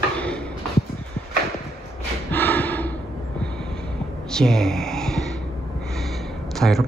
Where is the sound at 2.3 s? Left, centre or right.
Centre.